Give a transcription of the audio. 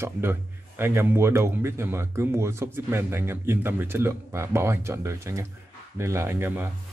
Trọn đời. Anh em mua đâu không biết nhưng mà cứ mua shop Zipman thì anh em yên tâm về chất lượng và bảo hành trọn đời cho anh em. Nên là anh em.